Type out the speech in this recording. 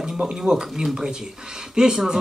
Не мог мимо пройти. Песня называется.